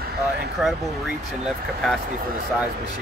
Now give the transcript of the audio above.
Incredible reach and lift capacity for the size machine.